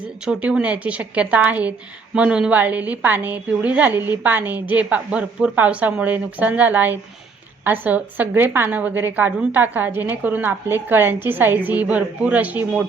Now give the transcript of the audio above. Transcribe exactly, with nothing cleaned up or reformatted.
छोटी होण्याची शक्यता आहे. म्हणून वाळलेली पाने, पिवळी झालेली पाने, जे पा भरपूर पावसामुळे नुकसान झालं आहे, असं सगळे पानं वगैरे काढून टाका, जेणेकरून आपले कळ्यांची साईज ही भरपूर अशी मोठी.